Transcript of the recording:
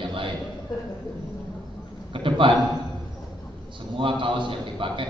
Yang lain. Ke depan, semua kaos yang dipakai.